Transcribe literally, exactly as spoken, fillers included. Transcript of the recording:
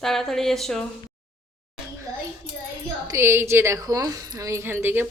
তাড়াতাড়ি এসো। তো এই যে দেখো, আমি এখান থেকে।